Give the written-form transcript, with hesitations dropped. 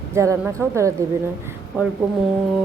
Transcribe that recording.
যারা না খাও তারা দেবে না। অল্প।